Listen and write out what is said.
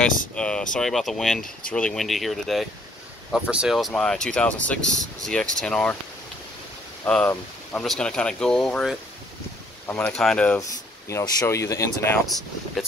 Guys, sorry about the wind. It's really windy here today. Up for sale is my 2006 ZX-10R. I'm just going to kind of go over it. I'm going to kind of, you know, show you the ins and outs. It's